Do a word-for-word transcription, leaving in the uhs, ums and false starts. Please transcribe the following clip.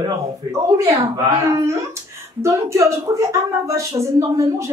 En fait. Ou bien. Voilà. Mhm. Donc, euh, je crois que Ama va choisir. Normalement, j'ai